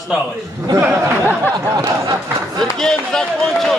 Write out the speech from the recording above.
Осталось. Сергеем закончил.